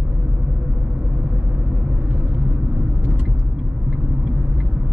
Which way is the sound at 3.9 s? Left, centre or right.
Centre.